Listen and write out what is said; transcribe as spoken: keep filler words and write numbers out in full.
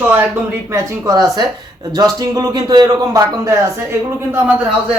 একদম রিপ ম্যাচিং করা আছে। জস্টিং গুলো কিন্তু এরকম বাটন দেওয়া আছে। এগুলো কিন্তু আমাদের হাউসে।